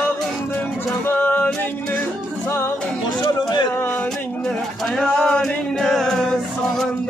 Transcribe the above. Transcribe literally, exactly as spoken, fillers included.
Sog'indim jamolingni, sog'indim xayolingni, xayolingni sog'indim.